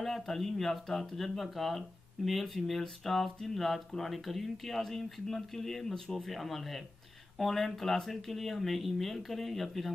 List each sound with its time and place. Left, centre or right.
0.0 s speech: centre